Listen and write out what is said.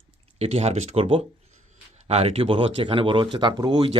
এটি হারভেস্ট করব। আর এটিও বড় হচ্ছে, এখানে বড় হচ্ছে। তারপর ওই যে।